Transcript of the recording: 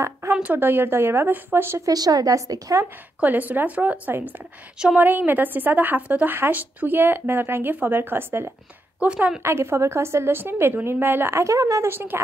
همونطور دایر دایر و به فشار دست کم کل صورت رو سایه می‌زنم. شماره این مداد 378 توی مداد رنگی فابر کاستله. گفتم اگه فابر کاستل داشتین بدونین، ولی اگر هم نداشتین که.